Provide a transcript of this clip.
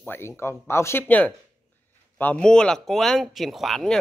7 con bao ship nha. Và mua là cố gắng chuyển khoản nha.